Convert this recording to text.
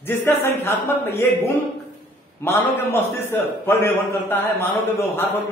जिसका संख्यात्मक ये गुण मानव के मस्तिष्क पर निर्भर करता है, मानव के व्यवहार पर।